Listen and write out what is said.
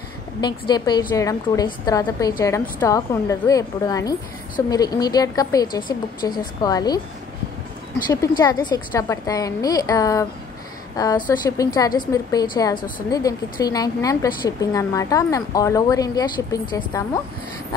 Next day pay చేయడం, 2 days తర్వాత pay చేయడం, స్టాక్ ఉండదు ఎప్పుడు కానీ. సో మీరు ఇమీడియట్గా పే చేసి బుక్ చేసేసుకోవాలి. Shipping charges extra పడతాయండి. So shipping charges మీరు పే చేయాల్సి వస్తుంది. దీనికి 399 ప్లస్ షిప్పింగ్ అనమాట. మేము all over India shipping చేస్తాము.